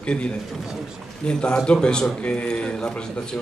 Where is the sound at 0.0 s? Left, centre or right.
Left.